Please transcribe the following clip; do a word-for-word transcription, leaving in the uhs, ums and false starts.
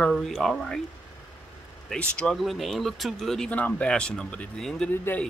Curry, all right. They struggling. They ain't look too good. Even I'm bashing them. But at the end of the day,